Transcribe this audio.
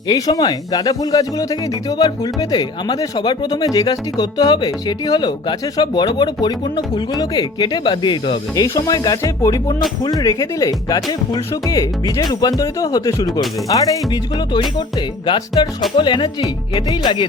এই সময় গাঁদা ফুল গাছগুলো থেকে দ্বিতীয়বার ফুল পেতে আমাদের সবার প্রথমে যে কাজটি করতে হবে সেটি হলো গাছের সব বড় বড় পরিপূর্ণ ফুলগুলোকে কেটে বাদ দিয়ে দিতে হবে। এই সময় গাছে পরিপূর্ণ ফুল রেখে দিলে গাছে ফুল শুকিয়ে বীজে রূপান্তরিত হতে শুরু করবে। আর এই বীজগুলো তৈরি করতে গাছ তার সকল এনার্জি এতেই লাগিয়ে।